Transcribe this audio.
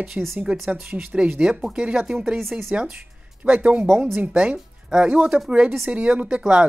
5800X 3D, porque ele já tem um 3600, que vai ter um bom desempenho. E o outro upgrade seria no teclado.